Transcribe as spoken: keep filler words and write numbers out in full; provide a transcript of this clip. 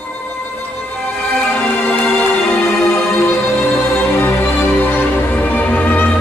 (no speech)